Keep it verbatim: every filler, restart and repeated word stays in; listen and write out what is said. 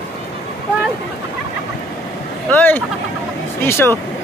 Hoy! Piso.